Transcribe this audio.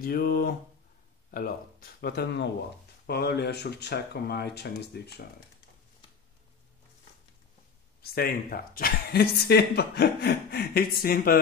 You a lot, but I don't know what. Probably I should check on my Chinese dictionary. Stay in touch. It's simple. It's simple.